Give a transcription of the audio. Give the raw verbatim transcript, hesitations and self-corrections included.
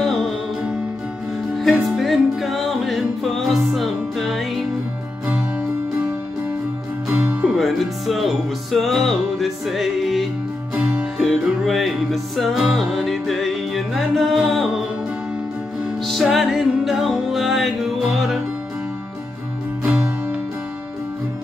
It's been coming for some time. When it's over, so they say, it'll rain a sunny day, and I know, shining down like water.